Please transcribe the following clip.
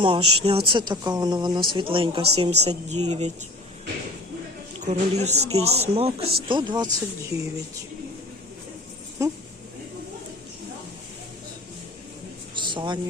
Домашня, а це така вона світленька, 79. Королівський смак 129. Ну, Саня.